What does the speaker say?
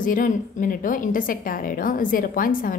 0 மினிட்டும் intersect ஆகிற இடம் 0.7.